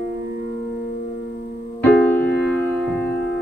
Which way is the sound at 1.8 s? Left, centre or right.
Centre.